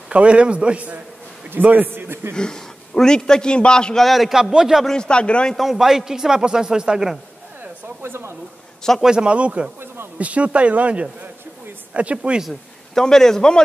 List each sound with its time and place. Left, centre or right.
0.1 s a man's voice: right
1.6 s a man's voice: right
1.9 s a man's voice: right
2.3 s a man's voice: centre
3.9 s a man's voice: centre
4.3 s speech: centre
4.9 s a man's voice: left
5.8 s speech: centre
8.0 s speech: right
9.0 s a man's voice: right
12.9 s a man's voice: centre